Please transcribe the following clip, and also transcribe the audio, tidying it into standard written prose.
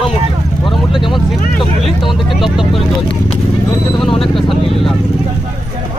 গরম উঠলো, যেমন সিটটা খুলি তখন দেখছি দপ দপ করে জ্বলছে, জ্বলছে, তখন অনেক প্রেশার নিয়ে নিলাম।